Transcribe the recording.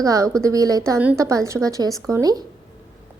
కొద్ది వీలైతే అంత పలుచగా చేసుకొని